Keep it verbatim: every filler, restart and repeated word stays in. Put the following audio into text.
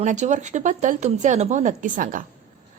जेवणाची वर्कशीटबद्दल तुमचे अनुभव नक्की सांगा.